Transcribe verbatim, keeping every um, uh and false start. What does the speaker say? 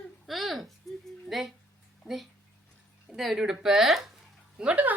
ഉം. ദേ ദേ ഇതേ ഒരു ഉടുപ്പ്. ഇങ്ങോട്ട് വാ.